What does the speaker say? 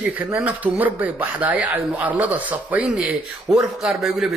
Karna naftu marbay baxdaaye, aynu arlada safayne. Warf qaar baa igule.